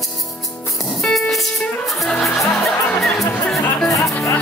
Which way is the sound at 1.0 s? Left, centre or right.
Centre.